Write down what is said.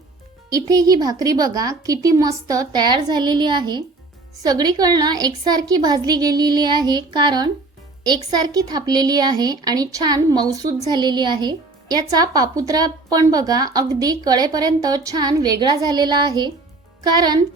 इथे ही भाकरी बघा किती मस्त तयार झालेली आहे. सगळीकडनं एकसारखी भाजली गेलेली आहे, कारण एकसारखी थापलेली आहे आणि छान मऊसूद झालेली आहे. याचा पापुद्रा पण बघा अगदी कळेपर्यंत छान वेगळा झालेला आहे, कारण.